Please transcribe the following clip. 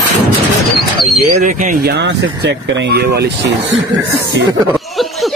ये देखें, यहाँ से चेक करें ये वाली चीज।